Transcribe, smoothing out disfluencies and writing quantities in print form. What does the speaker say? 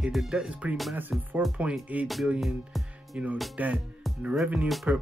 The debt is pretty massive, 4.8 billion, you know, debt. And the revenue per